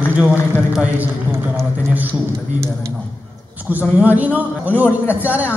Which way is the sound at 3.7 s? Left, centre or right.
Right.